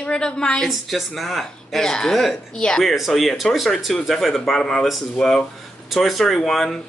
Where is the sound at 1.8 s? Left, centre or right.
Centre.